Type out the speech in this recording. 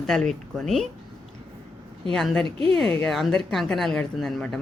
అద్దాలు పెట్టుకొని ఇక అందరికీ కంకణాలు కడుతుంది అనమాట.